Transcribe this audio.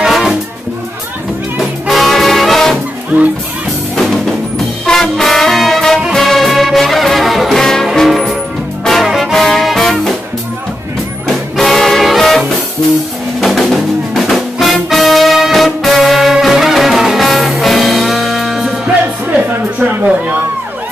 This is Ben Smith on the trombone, y'all.